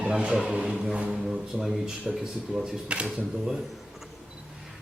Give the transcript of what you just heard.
Bramkarz, bo miał no, co najmniej trzy takie sytuacje stuprocentowe.